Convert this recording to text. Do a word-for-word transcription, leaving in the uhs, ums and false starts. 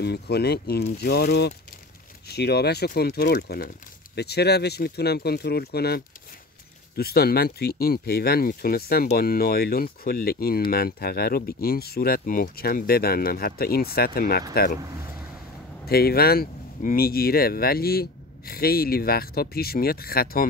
می‌کنه اینجا رو شیرابش رو کنترل کنم. به چه روش می‌تونم کنترل کنم؟ دوستان من توی این پیوند می‌تونستم با نایلون کل این منطقه رو به این صورت محکم ببندم، حتی این سطح مقطع رو. پیوند می‌گیره ولی خیلی وقتا پیش میاد خطا.